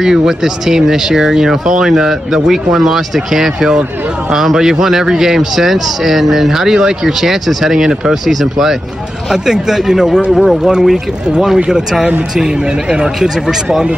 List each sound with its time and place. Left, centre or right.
0.0 s speech: centre
10.3 s speech: centre
10.6 s speech: centre